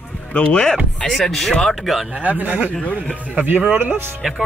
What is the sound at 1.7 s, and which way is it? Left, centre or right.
Speech, centre.